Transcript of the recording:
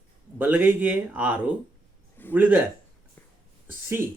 ಬಲಗೈಗೆ 6, ಉಳಿದ ಸಿ.